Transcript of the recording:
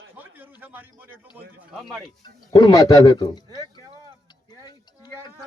કોણ માતા છે તું?